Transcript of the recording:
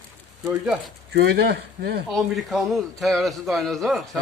Göydə. Göydə nə? Amerikanın təyyarəsi dayanacaq.